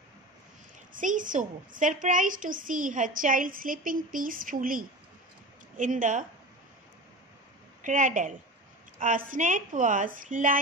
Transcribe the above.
She saw surprised to see her child sleeping peacefully in the cradle. A snake was lying.